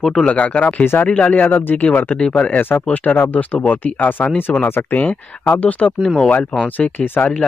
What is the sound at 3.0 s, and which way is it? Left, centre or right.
Speech, left.